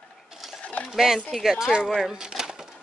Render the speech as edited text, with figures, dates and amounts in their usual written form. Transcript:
And this is Bent, you got your worm.